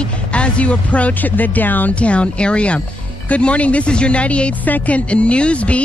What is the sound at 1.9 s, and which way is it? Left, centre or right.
Speech, left.